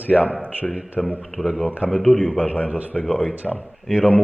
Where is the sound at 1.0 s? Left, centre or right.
Centre.